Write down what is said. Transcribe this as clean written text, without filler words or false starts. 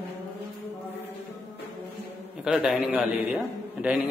ఇక్కడ dining hall area. Dining